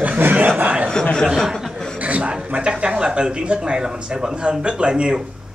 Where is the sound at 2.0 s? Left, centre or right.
Right.